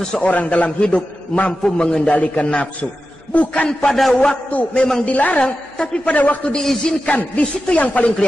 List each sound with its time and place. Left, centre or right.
0.0 s a man's voice: centre
0.3 s a man's voice: left
3.9 s a man's voice: centre
4.5 s a man's voice: left
6.5 s a man's voice: centre
7.6 s a man's voice: left